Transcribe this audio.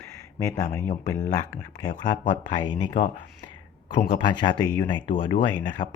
เมตตามหานิยมเป็นหลักนะครับแคล้วคลาดปลอดภัยนี่ก็ คงกระพันชาตรีอยู่ในตัวด้วยนะครับ